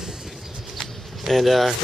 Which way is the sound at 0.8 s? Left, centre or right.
Centre.